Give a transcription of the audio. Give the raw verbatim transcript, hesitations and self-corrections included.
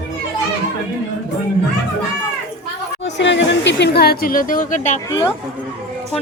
বসছিলাম যখন টিফিন খাওয়া ছিল, তো ওকে ডাকলো।